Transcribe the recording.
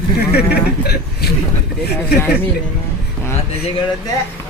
Mati juga deh.